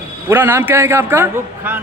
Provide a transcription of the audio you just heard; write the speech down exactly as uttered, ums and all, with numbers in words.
पूरा नाम क्या है क्या आपका? महबूब खान।